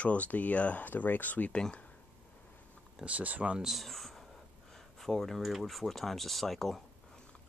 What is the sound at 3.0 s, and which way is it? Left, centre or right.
Speech, right.